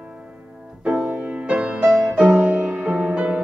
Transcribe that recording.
(no speech)